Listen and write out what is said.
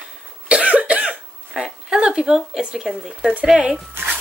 Alright, hello people, it's Makenzie. So today,